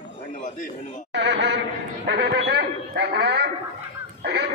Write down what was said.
ধন্যবাদ দেই, ধন্যবাদ।